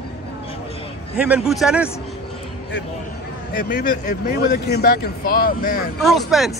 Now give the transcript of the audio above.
Him and Boots Ennis? If Mayweather came back and fought, man. Errol Spence.